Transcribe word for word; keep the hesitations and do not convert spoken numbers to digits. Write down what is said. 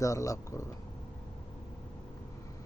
লাভ করবে।